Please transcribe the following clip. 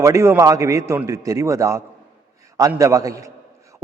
வடிவமாகவே தோன்றி தெரிவதாகும். அந்த வகையில்.